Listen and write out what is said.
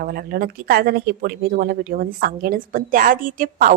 लागलं. नक्की काय झालं हे पुढे मी तुम्हाला व्हिडिओमध्ये सांगेनच, पण त्याआधी इथे पाऊस.